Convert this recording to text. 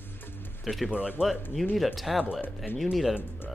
There's people who are like, what? You need a tablet and you need a